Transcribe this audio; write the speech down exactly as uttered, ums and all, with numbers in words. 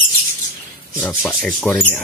Berapa ekor ini?